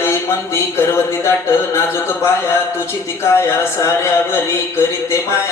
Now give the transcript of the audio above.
मंदी करवंदी दाट नाजूक पाया तुझी ती काया साऱ्यावरी करीते माया.